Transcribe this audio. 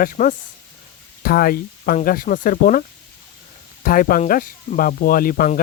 মাছ, থাই পাঙ্গাস মাছের পোনা, থাই পাঙ্গাস বা বোয়ালি পাঙ্গাস।